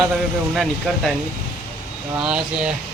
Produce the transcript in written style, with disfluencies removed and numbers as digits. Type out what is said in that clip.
તમે ભાઈ ઉના નીકળતા નહીં. તો આ છે.